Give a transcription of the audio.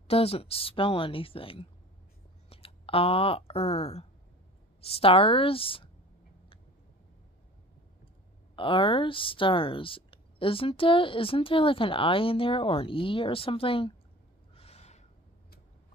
Doesn't spell anything. Ah, er. Stars? Are stars. Isn't there like an I in there or an E or something?